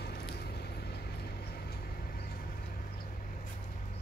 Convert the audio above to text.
(no speech)